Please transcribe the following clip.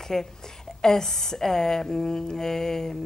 Es.